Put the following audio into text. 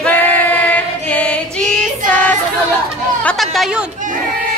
Birthday, Jesus! Hatag dayon.